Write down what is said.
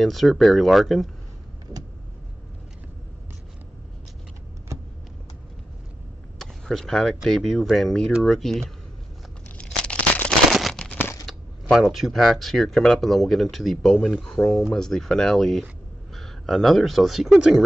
Insert, Barry Larkin. Chris Paddack debut, Van Meter rookie. Final two packs here coming up, and then we'll get into the Bowman Chrome as the finale. Another, so sequencing.